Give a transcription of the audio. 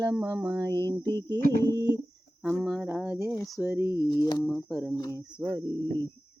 మా ఇంటికి, అమ్మ రాజేశ్వరి, అమ్మ పరమేశ్వరి.